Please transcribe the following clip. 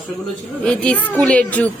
এই যে স্কুলের জুতো।